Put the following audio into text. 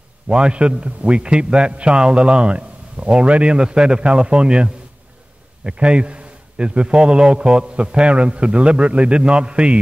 Why should we keep that child alive? Already in the state of California, a case is before the law courts of parents who deliberately did not feed.